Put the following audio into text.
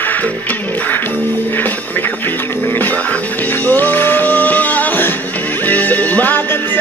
May kapiling ng iba. Oh, sa umaga.